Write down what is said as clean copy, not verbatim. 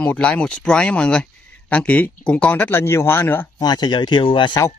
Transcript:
Một like, một subscribe mọi người. Đăng ký cũng còn rất là nhiều hoa nữa, Hoa sẽ giới thiệu sau.